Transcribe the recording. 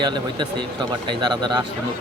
হইতেছে সবারটাই, যারা যারা আসছে।